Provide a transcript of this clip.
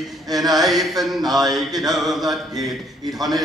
And aye fan I gaed ower that gate, he'd honey.